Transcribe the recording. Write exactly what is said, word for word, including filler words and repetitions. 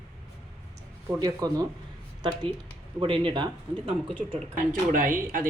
പൊടിയൊക്കെ ഒന്ന് തട്ടി ഇവിടെ തന്നെ ഇടാം. എന്നിട്ട് നമുക്ക് ചുട്ടെടുക്കാം. ചൂടായി. അതിൽ.